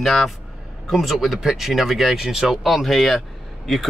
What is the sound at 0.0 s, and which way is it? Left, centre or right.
A man's voice, centre.